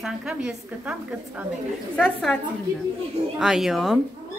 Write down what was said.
Անգամ ես կտամ, կցանեք։ Սա սատինն է։ Այո։